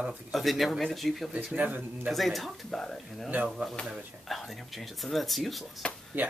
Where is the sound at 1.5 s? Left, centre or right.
Right.